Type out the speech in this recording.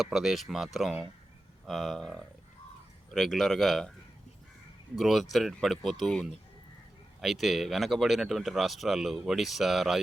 ఆంధ్రప్రదేశ్ మాత్రం రెగ్యులర్గా growth rate పడిపోతూ ఉంది. అయితే వెనకబడినటువంటి రాష్ట్రాలు ఒడిస్సా,